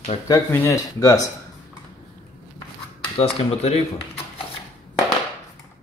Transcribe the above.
Так, как менять газ? Вытаскиваем батарейку.